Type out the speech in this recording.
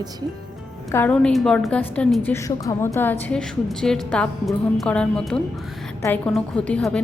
কারণ এই বটগাছটার নিজস্ব ক্ষমতা আছে সূর্যের তাপ গ্রহণ করার মতন, তাই কোনো ক্ষতি হবে।